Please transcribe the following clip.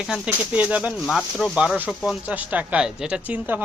এখান থেকে পেয়ে যাবেন মাত্র 1250 টাকায়, যেটা চিন্তা।